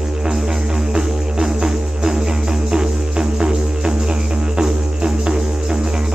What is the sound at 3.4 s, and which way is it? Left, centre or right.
Music, right.